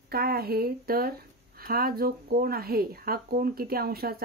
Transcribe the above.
काय आहे, तर हा जो कोन आहे हा कोन किती अंशाचा?